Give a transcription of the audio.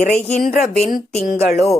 நிறைகின்ற வெண் திங்களோ.